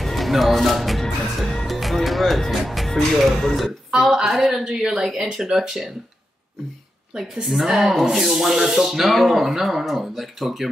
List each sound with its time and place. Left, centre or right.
0.0 s a woman's voice: centre
7.4 s speech: centre